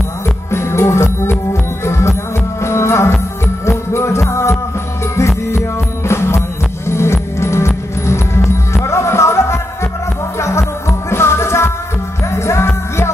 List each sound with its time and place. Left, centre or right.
0.5 s music: left
6.0 s music: left
10.9 s music: left